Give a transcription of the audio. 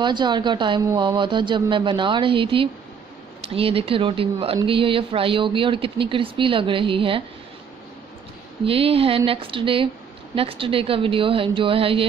4:15 का टाइम हुआ हुआ था जब मैं बना रही थी। ये देखिए रोटी बन गई है, ये फ्राई हो गई और कितनी क्रिस्पी लग रही है। ये है नेक्स्ट डे का वीडियो है जो है ये।